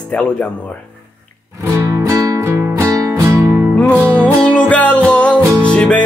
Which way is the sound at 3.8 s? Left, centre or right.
Centre.